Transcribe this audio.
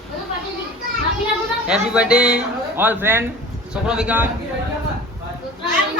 Happy birthday all friend. છોકરો વિકાસ.